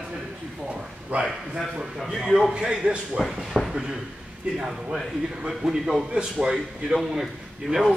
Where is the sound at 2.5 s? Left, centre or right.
Centre.